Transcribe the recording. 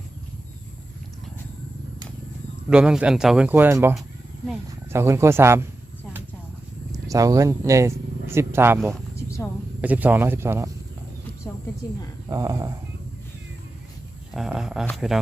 รวมทั้งอันเสาเฮือนครัวนั่นบ่? แม่น. เสาเฮือนครัวสาม สามเสา. เสาเฮือนใหญ่ 13 บ่? 12. เออ 12 เนาะ 12 เนาะ. 12 เป็น 15. พี่น้อง